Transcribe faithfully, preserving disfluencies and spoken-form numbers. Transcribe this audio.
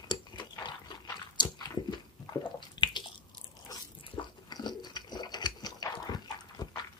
(no speech)